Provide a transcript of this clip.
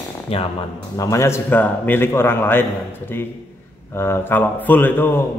nyaman. Namanya juga milik orang lain kan. Jadi kalau full itu.